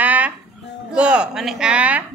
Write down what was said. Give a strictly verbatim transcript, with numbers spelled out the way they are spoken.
આ ગ અને આ.